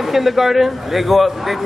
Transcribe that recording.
Kindergarten? They go up. They